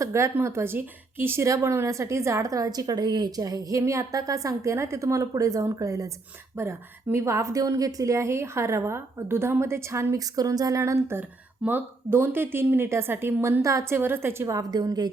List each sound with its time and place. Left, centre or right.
0.0 s a woman's voice: right
6.6 s a woman's voice: right
14.0 s a woman's voice: right
14.5 s a woman's voice: right